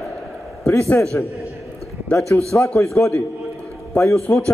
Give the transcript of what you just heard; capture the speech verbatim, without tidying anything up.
Prisežem da ću u svakoj zgodi, pa i u slučaju